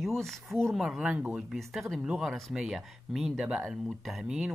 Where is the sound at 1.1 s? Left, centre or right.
Right.